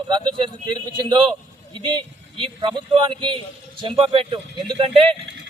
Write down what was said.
రద్దు చేసి తీర్పిచ్చిందో ఇది ఈ ప్రభుత్వానికి చెంపపెట్టు. ఎందుకంటే